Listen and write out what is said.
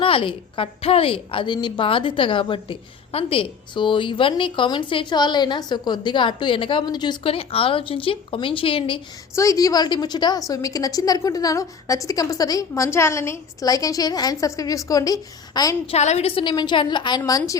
కొనాలి, కట్టాలి, అది నీ బాధ్యత కాబట్టి అంతే. సో ఇవన్నీ కామెంట్స్ చేసే వాళ్ళైనా సో కొద్దిగా అటు వెనక ముందు చూసుకొని ఆలోచించి కామెంట్ చేయండి. సో ఇది ఇవాళ ముచ్చట. సో మీకు నచ్చింది అనుకుంటున్నాను. నచ్చితే కంపల్సరీ మన ఛానల్ని like and share and subscribe చేసుకోండి. అండ్ చాలా వీడియోస్ ఉన్నాయి మన ఛానల్లో. అండ్ మంచి.